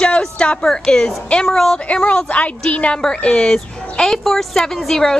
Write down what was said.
Showstopper is Emerald. Emerald's ID number is A470.